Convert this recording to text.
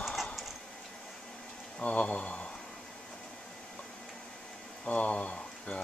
Oh. Oh, God.